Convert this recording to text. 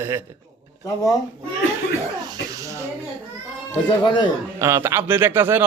আপনি দেখতেছেন।